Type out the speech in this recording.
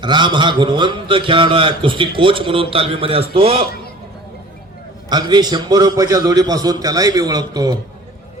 राम हा गुणवंत खेळाडू आहे, कुस्ती कोच म्हणून तालमीमध्ये असतो. अगदी 100 रुपयाच्या जोडीपासून त्यालाही मी ओळखतो.